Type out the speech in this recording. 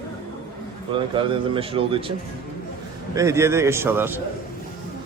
Buranın Karadeniz'in meşhur olduğu için. Ve hediyelik eşyalar.